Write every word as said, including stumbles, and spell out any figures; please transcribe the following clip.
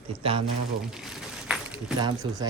ติดตามนะครับผม ติดตามสู่สาย